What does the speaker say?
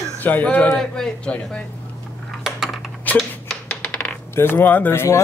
Try again, try again. Wait, Try again. Wait. There's one, there's one.